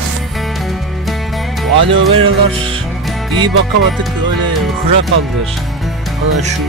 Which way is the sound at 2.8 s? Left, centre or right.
Centre.